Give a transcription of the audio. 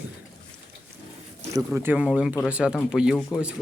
Прикрутив малим поросятам поїлку ось.